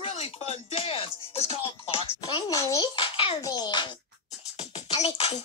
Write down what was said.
Really fun dance. It's called Fox. My name is Alvin. I like to